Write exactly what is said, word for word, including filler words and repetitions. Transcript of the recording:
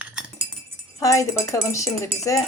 Haydi bakalım, şimdi bize.